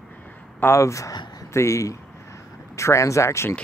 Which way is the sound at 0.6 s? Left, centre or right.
Left.